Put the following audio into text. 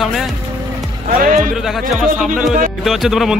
সামনে মন্দিরে দেখাচ্ছে, আমার সামনে রয়েছে, দেখতে পাচ্ছ তোমরা।